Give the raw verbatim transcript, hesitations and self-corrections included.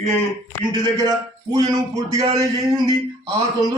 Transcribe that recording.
ఇంటి దగ్గర పూజను పూర్తిగానే చేసింది. ఆ తొందర.